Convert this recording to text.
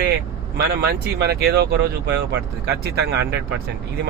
మన మంచి మనకి ఏదో ఒక రోజు ఉపయోగపడుతుంది ఖచ్చితంగా 100%. ఇది.